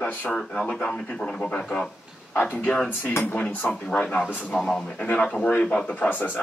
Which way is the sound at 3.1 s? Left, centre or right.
Left.